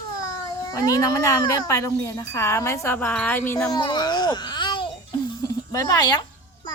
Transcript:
วันนี้น้องมะนาวไม่ได้ไปโรงเรียนนะคะ ไม่สบายมีน้ำมูก บ๊ายบายยัง